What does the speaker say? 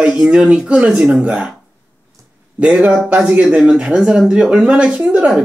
인연이 끊어지는 거야. 내가 빠지게 되면 다른 사람들이 얼마나 힘들어할까.